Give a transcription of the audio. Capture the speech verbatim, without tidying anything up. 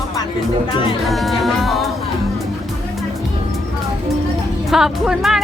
ปั่นเป็นได้ค่ะ ขอบคุณมาก.